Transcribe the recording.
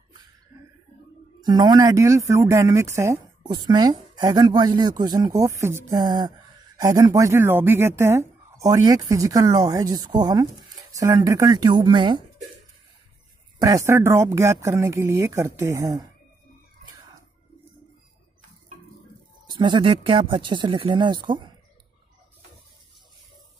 Non ideal fluid dynamics है, उसमें Hagen पॉइजली equation को हैगन पॉइजली लॉ भी कहते हैं और ये एक फिजिकल लॉ है जिसको हम सिलेंड्रिकल ट्यूब में प्रेशर ड्रॉप ज्ञात करने के लिए करते हैं। इसमें से देख के आप अच्छे से लिख लेना इसको।